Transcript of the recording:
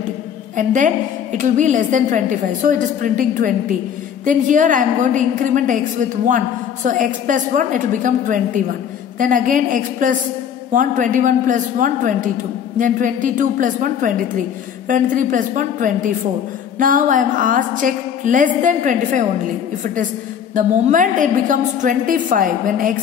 And then it will be less than 25. So it is printing 20. Then here I am going to increment x with 1. So x plus 1, it will become 21. Then again x plus 1, 21 plus 1, 22. Then 22 plus 1, 23. 23 plus 1, 24. Now I am asked check less than 25 only. If it is the moment it becomes 25, when x